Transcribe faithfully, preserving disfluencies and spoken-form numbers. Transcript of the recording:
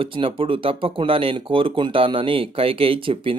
వచ్చినప్పుడు తప్పకుండా నేను కోరుకుంటానని కైకేయి చెప్పింది.